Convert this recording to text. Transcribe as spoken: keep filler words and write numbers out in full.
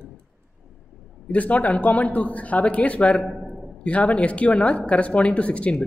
It is not uncommon to have a case where you have an S Q N R corresponding to sixteen bit.